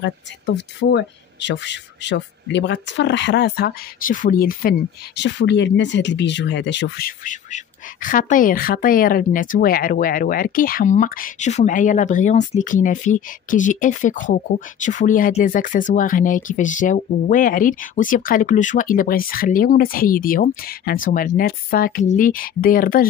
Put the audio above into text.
بغات تحطو في دفوع. شوف شوف شوف اللي بغات تفرح راسها. شوفوا لي الفن، شوفوا لي البنات هاد ال bijou هذا، شوفوا شوفوا شوفوا شوفوا، خطير خطير البنات، واعر واعر واعر كيحمق. شوفوا معايا la brillance اللي كاينه فيه، كيجي effet croco. شوفوا لي هاد les accessoires هنايا كيفاش جاو واعرين، وتيبقى لك le choix الا بغيتي تخليهم ولا تحيديهم. هانتوما البنات ال sac اللي داير ضجه.